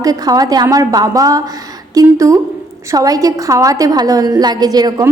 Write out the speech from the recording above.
খাওয়াতে আমার বাবা কিন্তু সবাইকে খাওয়াতে ভালো লাগে যেরকম।